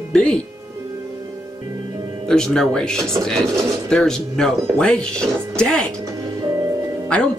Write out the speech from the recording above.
Be. There's no way she's dead. There's no way she's dead. I don't